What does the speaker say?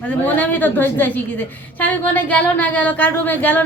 মানে মনের ভিতর ধৈর্য এসে গেছে, স্বামী কোনে গেল না গেল, কার রুমে গেল।